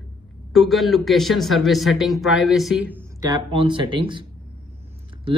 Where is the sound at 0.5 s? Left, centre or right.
Centre.